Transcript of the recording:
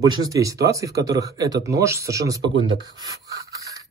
Большинстве ситуаций, в которых этот нож совершенно спокойно так.